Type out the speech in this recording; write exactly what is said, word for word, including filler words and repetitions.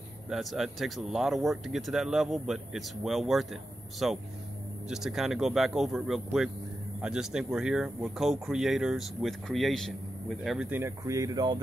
That's, it takes a lot of work to get to that level, but it's well worth it. So just to kind of go back over it real quick, I just think we're here. We're co-creators with creation, with everything that created all this.